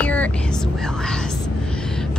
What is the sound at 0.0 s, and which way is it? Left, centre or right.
Whispering, centre.